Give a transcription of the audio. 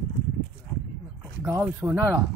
Gao Sonala.